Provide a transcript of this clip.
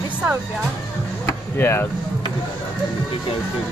Sophia. Yeah.